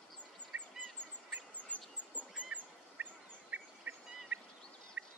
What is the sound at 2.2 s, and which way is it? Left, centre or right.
Bird, left.